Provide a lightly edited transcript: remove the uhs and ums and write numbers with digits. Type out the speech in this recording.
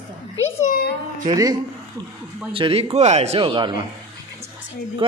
छोरी, छोरी, को आएछ हौ घरमा? को?